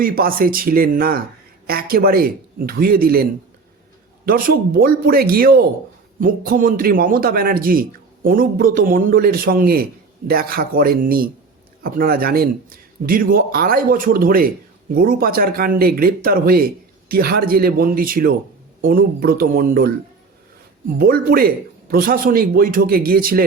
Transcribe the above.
পাশে ছিলেন না, একেবারে ধুয়ে দিলেন। দর্শক, বোলপুরে গিয়েও মুখ্যমন্ত্রী মমতা ব্যানার্জি অনুব্রত মণ্ডলের সঙ্গে দেখা করেননি। আপনারা জানেন, দীর্ঘ 2.5 বছর ধরে গরু পাচার কাণ্ডে গ্রেপ্তার হয়ে তিহার জেলে বন্দী ছিল অনুব্রত মণ্ডল। বোলপুরে প্রশাসনিক বৈঠকে গিয়েছিলেন।